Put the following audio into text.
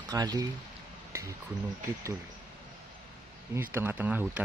Kali di Gunung Kidul. Ini di tengah-tengah hutan.